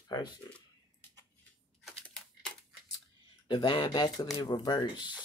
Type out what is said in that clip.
Person. Divine Masculine in reverse.